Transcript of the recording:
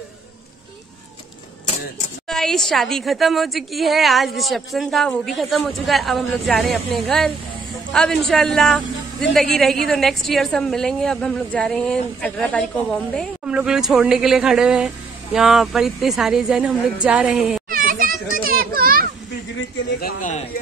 Guys शादी खत्म हो चुकी है, आज रिसेप्शन था वो भी खत्म हो चुका है। अब हम लोग जा रहे हैं अपने घर। अब इंशाल्लाह जिंदगी रहेगी तो नेक्स्ट ईयर सब मिलेंगे। अब हम लोग जा रहे हैं 18 तारीख को बॉम्बे। हम लोग छोड़ने के लिए खड़े हुए हैं यहाँ पर, इतने सारे जन हम लोग जा रहे हैं।